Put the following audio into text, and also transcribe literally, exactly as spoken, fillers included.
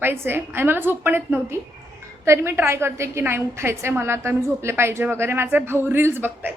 झोपायचं आहे आणि मला झोप पण येत नव्हती, तरी मी ट्राय करते की नाही, उठायचं आहे मला, आता मी झोपले पाहिजे वगैरे. माझे भाऊ रील्स बघतायत.